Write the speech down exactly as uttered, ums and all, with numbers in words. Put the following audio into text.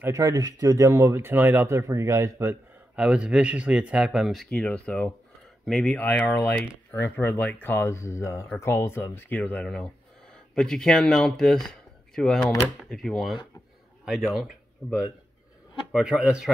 I tried to do a demo of it tonight out there for you guys, but I was viciously attacked by mosquitoes, so maybe I R light or infrared light causes uh, or calls uh, mosquitoes, I don't know. But you can mount this to a helmet if you want. I don't, but or try. Let's try.